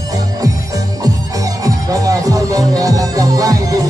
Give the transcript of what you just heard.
Vâng, sau đội làng Dòng Vai thì.